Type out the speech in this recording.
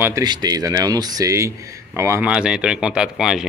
Uma tristeza, né? Eu não sei, mas o armazém entrou em contato com a gente.